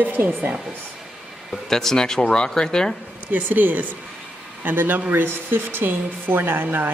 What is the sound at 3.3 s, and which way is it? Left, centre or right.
Speech, right.